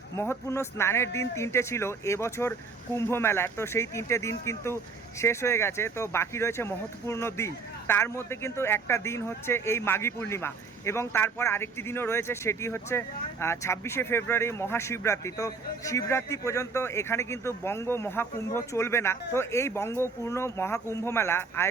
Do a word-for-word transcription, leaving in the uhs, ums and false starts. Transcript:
মহত্বপূর্ণ স্নানের দিন তিনটে ছিল এবছর কুম্ভ মেলা, তো সেই তিনটে দিন কিন্তু শেষ হয়ে গেছে। তো বাকি রয়েছে মহত্বপূর্ণ দিন, তার মধ্যে কিন্তু একটা দিন হচ্ছে এই মাঘী পূর্ণিমা এবং তারপর আরেকটি দিনও রয়েছে, সেটি হচ্ছে ছাব্বিশে ফেব্রুয়ারি মহাশিবরাত্রি। তো শিবরাত্রি পর্যন্ত এখানে কিন্তু বঙ্গ মহাকুম্ভ চলবে না। তো এই বঙ্গপূর্ণ মহাকুম্ভ মেলা।